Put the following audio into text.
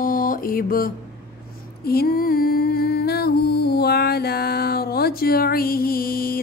إنه على رجعه.